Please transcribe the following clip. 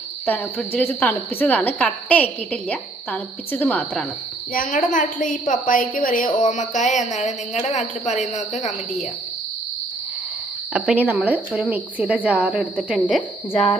ഫ്രിഡ്ജിൽ വെച്ച് തണുപ്പിച്ചതാണ്, കട്ടയാക്കിയിട്ടില്ല, തണുപ്പിച്ചത് മാത്രമാണ്. ഞങ്ങളുടെ നാട്ടിൽ ഈ പപ്പായക്ക് പറയുക ഓമക്കായ എന്നാണ്. നിങ്ങളുടെ നാട്ടിൽ പറയുന്നതൊക്കെ കമൻറ്റ് ചെയ്യുക. അപ്പം ഇനി നമ്മൾ ഒരു മിക്സിയുടെ ജാർ എടുത്തിട്ടുണ്ട്. ജാർ.